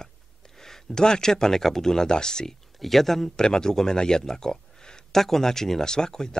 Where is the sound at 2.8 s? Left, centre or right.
Centre.